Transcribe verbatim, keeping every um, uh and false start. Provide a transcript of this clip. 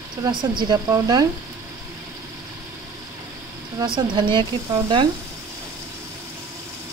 थोड़ा सा जीरा पाउडर, थोड़ा सा धनिया की पाउडर।